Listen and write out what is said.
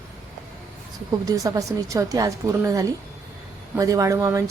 So खूप दिवसापासून इच्छा होती, आज पूर्ण झाली. मध्ये वाळूमामांची.